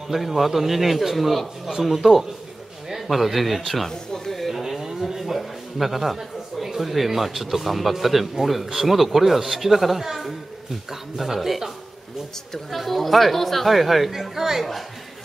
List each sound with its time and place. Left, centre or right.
0.1 s a man's voice: centre
3.9 s a sound: centre
4.4 s cattle: centre
5.0 s a sound: centre
6.6 s a man's voice: centre
12.7 s a man's voice: centre